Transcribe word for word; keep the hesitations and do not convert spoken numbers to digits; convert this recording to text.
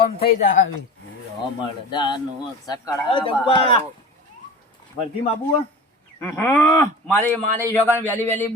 આમ થઈ જાય હવે. મળદાનો સકડા જગુબા. વર્ધી માબુ હે? મારી માની છોકરાને વહેલી વહેલી.